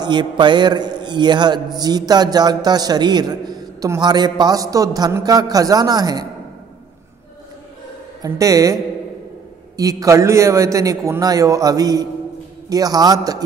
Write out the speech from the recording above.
ये पैर, यह जीता जागता शरीर, तुम्हारे पास तो धन का खजाना है. అంటే ఈ కళ్ళు ఏవైతే నీకు ఉన్నాయో అవి, ఏ హాత్.